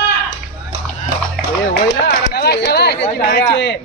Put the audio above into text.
होईल.